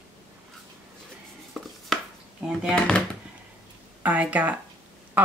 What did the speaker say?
And then I got